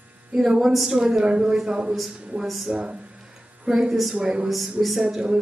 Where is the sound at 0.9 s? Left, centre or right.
Centre.